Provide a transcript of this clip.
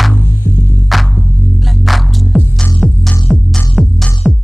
(no speech)